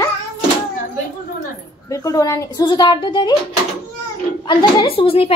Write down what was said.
बिल्कुल रोना नहीं, बिल्कुल रोना नहीं। शूज उतार दो तेरी, अंदर से ना शूज नहीं।